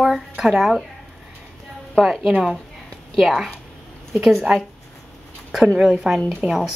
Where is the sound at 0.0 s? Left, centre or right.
Centre.